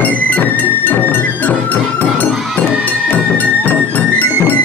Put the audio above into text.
(no speech)